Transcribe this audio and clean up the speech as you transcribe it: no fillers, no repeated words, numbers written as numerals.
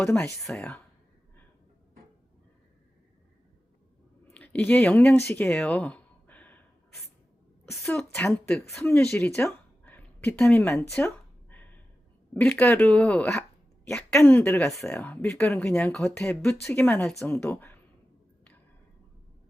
맛있어요. 이게 영양식이에요. 쑥 잔뜩 섬유질이죠? 비타민 많죠? 밀가루 약간 들어갔어요. 밀가루는 그냥 겉에 묻히기만 할 정도.